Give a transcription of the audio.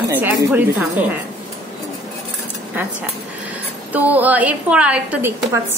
এক ভরির দাম, হ্যাঁ। আচ্ছা, তো এরপর আরেকটা দেখতে পাচ্ছি।